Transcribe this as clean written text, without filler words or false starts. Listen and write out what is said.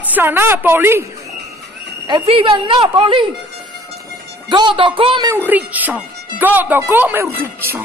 Forza Napoli! Evviva il Napoli! Godo come un riccio! Godo come un riccio!